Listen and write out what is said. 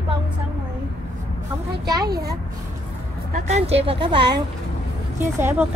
Bông xong rồi không thấy trái gì hết. Đó các anh chị và các bạn chia sẻ vô.